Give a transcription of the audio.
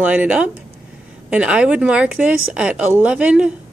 Line it up, and I would mark this at 11.